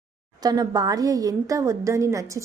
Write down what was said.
తన భార్య ఎంత వద్దని నచ్చ.